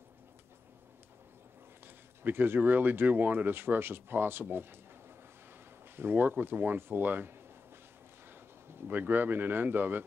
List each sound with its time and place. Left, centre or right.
2.2 s speech: right
5.9 s speech: right
8.8 s speech: right